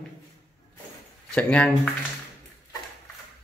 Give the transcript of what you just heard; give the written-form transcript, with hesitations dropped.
Chạy ngang.